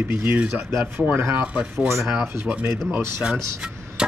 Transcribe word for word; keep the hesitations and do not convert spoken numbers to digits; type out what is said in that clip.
Be used. That four and a half by four and a half is what made the most sense.